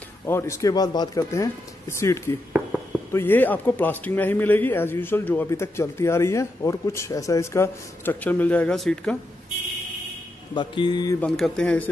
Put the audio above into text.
और इसके बाद बात करते हैं इस सीट की, तो ये आपको प्लास्टिक में ही मिलेगी एज यूजुअल, जो अभी तक चलती आ रही है। और कुछ ऐसा इसका स्ट्रक्चर मिल जाएगा सीट का। बाकी बंद करते हैं इसे।